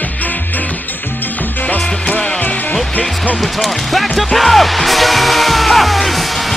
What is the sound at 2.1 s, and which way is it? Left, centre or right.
Music, left.